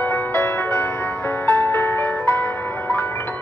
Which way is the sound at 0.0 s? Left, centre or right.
Left.